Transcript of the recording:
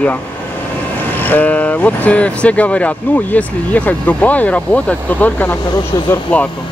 Вот все говорят, ну, если ехать в Дубай и работать, то только на хорошую зарплату.